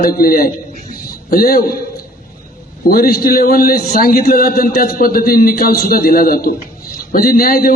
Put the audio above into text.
अडकलेली आहे. म्हणजे वरिष्ठ लेवलले सांगितलं जातं आणि त्याच पद्धतीने निकाल सुद्धा दिला जातो. म्हणजे न्याय.